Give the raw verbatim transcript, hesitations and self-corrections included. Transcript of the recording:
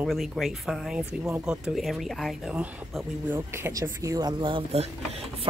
Really great finds. We won't go through every item, but we will catch a few. I love the